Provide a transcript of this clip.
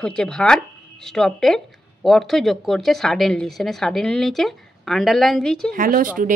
হচ্ছে ভার্ব, স্টপটের অর্থ যোগ করছে সাডেনলি, সেখানে সাডেনলি নিচে আন্ডারলাইন দিয়েছে। Hello student.